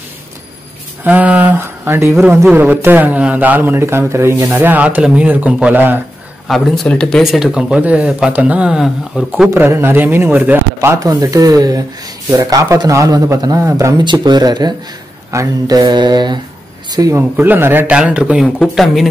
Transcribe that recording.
And இவர் வந்து இவரை ஒத்த அந்த ஆள் முன்னாடி காமிக்கிறாரு, இங்கே நிறையா ஆற்றுல மீன் இருக்கும் போல அப்படின்னு சொல்லிட்டு பேசிட்டு இருக்கும்போது பார்த்தோன்னா அவர் கூப்பிட்றாரு, நிறைய மீன் வருது. அதை பார்த்து வந்துட்டு இவரை காப்பாற்றின ஆள் வந்து பார்த்தோன்னா பிரமிச்சு போயிடுறாரு. அண்டு சரி, இவங்களுக்குள்ள நிறையா டேலண்ட் இருக்கும், இவங்க கூப்பிட்டா மீன்.